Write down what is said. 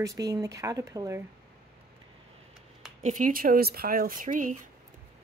Being the caterpillar. If you chose pile 3,